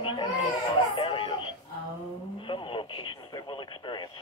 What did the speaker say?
And low-lying areas. Some locations that will experience.